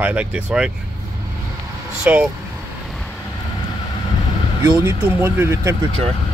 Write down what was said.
Like this, right? So you'll need to monitor the temperature.